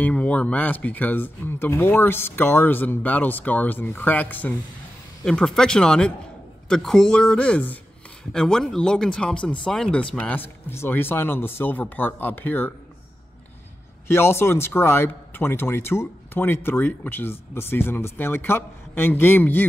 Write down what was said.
Game-worn mask, because the more scars and battle scars and cracks and imperfection on it, the cooler it is. And when Logan Thompson signed this mask, so he signed on the silver part up here, he also inscribed 2022-23, which is the season of the Stanley Cup, and game